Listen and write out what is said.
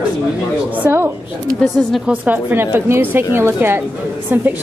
So, this is Nicole Scott for Netbook News taking a look at some pictures.